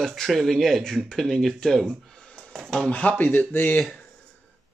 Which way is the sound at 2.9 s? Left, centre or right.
Left.